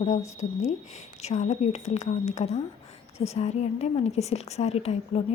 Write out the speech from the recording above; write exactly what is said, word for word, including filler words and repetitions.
కూడా వస్తుంది. చాలా బ్యూటిఫుల్గా ఉంది కదా. సో శారీ అంటే మనకి సిల్క్ శారీ టైప్లోనే.